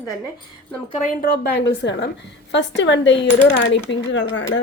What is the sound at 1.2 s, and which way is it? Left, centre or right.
Speech, left.